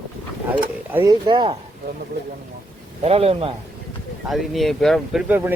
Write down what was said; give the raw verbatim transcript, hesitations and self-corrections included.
அது அது எதுக்குடா? அந்த பிள்ளைக்கு வேணுமா? பரவாயில்ல, வேணுமா? அது நீ ப்ரிப்பேர் பண்ணி.